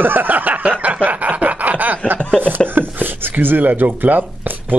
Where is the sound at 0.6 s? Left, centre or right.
Right.